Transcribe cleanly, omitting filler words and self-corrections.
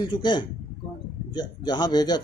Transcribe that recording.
चुके हैं? कौन? जहाँ भेजा।